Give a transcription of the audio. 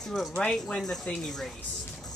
Threw it right when the thing erased.